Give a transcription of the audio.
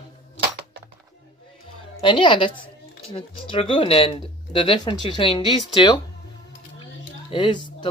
And yeah, that's Dragoon, and the difference between these two is the